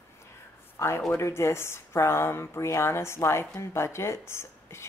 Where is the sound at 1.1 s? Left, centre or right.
Left.